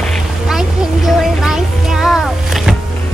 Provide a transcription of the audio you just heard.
I can do it myself.